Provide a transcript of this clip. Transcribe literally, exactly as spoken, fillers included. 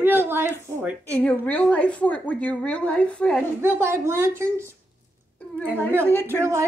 Real life fort. In your real life fort with your real life friend. Real life lanterns. And Real life lanterns. real, real life.